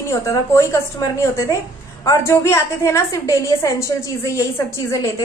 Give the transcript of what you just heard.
नहीं होता था, कोई कस्टमर नहीं होते थे, और जो भी आते थे ना सिर्फ डेली एसेंशियल चीजें, यही सब चीजें लेते।